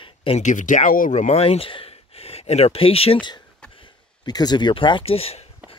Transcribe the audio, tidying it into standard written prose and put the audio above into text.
and give dawah, remind, and are patient because of your practice.